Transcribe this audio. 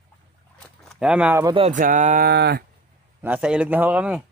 Yan mga kapatid, nasa ilog na ho kami.